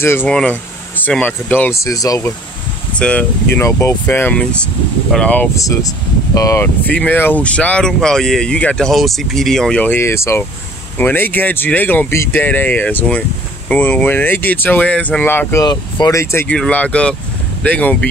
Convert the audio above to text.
Just want to send my condolences over to, you know, both families of the officers. The female who shot him, oh yeah, you got the whole CPD on your head. So when they catch you, they gonna beat that ass. When they get your ass and lock up, before they take you to lock up, they gonna beat.